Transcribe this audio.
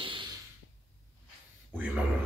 Oui, maman.